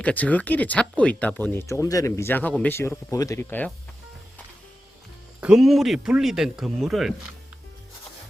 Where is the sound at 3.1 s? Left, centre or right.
Left.